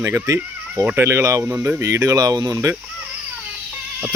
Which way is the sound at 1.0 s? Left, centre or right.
Right.